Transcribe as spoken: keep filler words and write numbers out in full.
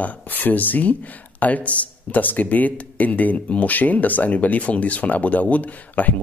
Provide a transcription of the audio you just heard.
Für sie als das Gebet in den Moscheen. Das ist eine Überlieferung, die ist von Abu Dawud.